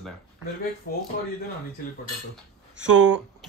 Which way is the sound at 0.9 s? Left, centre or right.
Left.